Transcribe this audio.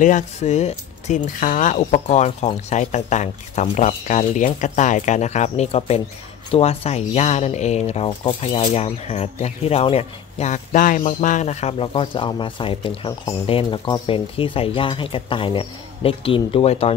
ลือกซื้อสินค้าอุปกรณ์ของใช้ต่างๆสำหรับการเลี้ยงกระต่ายกันนะครับ นี่ก็เป็นตัวใส่หญ้านั่นเอง เราก็พยายามหาที่เราเนี่ยอยากได้มากๆนะครับแล้วก็จะเอามาใส่เป็นทั้งของเล่น แล้วก็เป็นที่ใส่หญ้าให้กระต่ายเนี่ยได้กินด้วยตอน